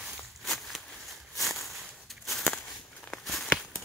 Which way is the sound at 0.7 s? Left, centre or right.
Centre.